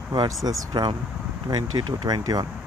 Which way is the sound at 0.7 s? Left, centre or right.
Right.